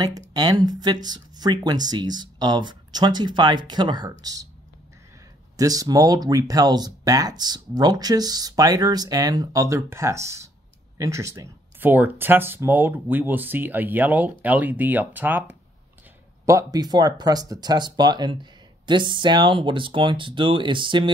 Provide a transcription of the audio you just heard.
And fits frequencies of 25 kilohertz. This mode repels bats, roaches, spiders, and other pests. Interesting. For test mode, we will see a yellow LED up top. But before I press the test button, this sound, what it's going to do is simulate.